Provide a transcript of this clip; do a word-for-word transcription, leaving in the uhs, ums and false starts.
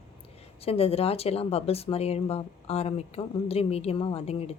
So இந்த திராட்சையெல்லாம் bubbles மாதிரி எழும்ப ஆரம்பிக்கும். முந்திரி மீடியமாக வதங்கிடுச்சு.